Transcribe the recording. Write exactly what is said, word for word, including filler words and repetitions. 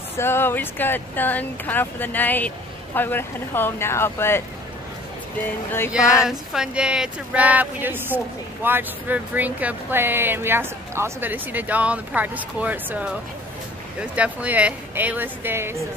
So we just got done kind of for the night. Probably gonna head home now, but it's been really fun. Yeah, it was a fun day. It's a wrap. We just watched Wawrinka play, and we also, also got to see Nadal on the practice court, so it was definitely a A-list day. So.